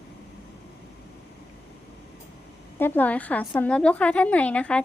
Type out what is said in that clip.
เรียบร้อยค่ะสำหรับลูกค้าท่านไหนนะคะ